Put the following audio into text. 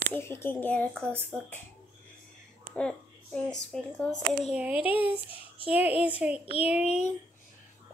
See if you can get a close look. And sprinkles, and here it is. Here is her earring.